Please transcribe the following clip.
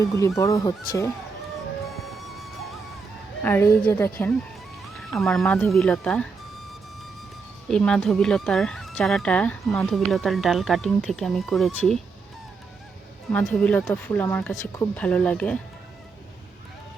এগুলি বড় হচ্ছে। আর এই যে দেখেন আমার মাধবীলতা, এই মাধবীলতার চারাটা মাধবীলতার ডাল কাটিং থেকে আমি করেছি। মাধবীলতা ফুল আমার কাছে খুব ভালো লাগে।